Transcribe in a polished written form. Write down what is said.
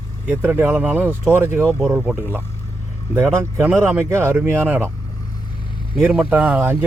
எத்தனை அடி ஆழம்னாலும் ஸ்டோரேஜுக்காக போர்வெல் போட்டுக்கலாம். இந்த இடம் கிணறு அமைக்க அருமையான இடம். நீர்மட்டம் 5.